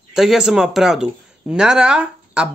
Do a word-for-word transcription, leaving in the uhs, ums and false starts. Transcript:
Takže ja som mal pravdu. Nara a.